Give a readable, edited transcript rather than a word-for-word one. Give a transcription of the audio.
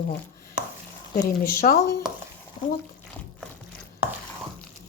Перемішали. От.